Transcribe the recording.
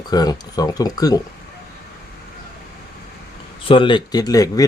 เคิ่ง 2 ทุ่มครึ่ง ส่วนเลขติดเลขวิน